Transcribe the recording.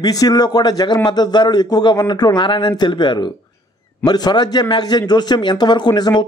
బీసీల్లో కూడా జగన్ మద్దతుదారులు ఎక్కువగా ఉన్నట్లు నారాయణన్ తెలిపారు. మరి స్వరాజ్య మ్యాగజైన్ జోస్యం ఎంతవరకు నిజమవుతుందో?